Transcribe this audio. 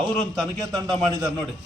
ಅವರೊಂದು ತನಿಖೆ ತಂಡ ಮಾಡಿದ್ದಾರೆ ನೋಡಿ.